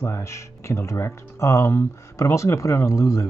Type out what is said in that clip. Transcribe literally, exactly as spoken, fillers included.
slash Kindle Direct. Um, but I'm also gonna put it on Lulu.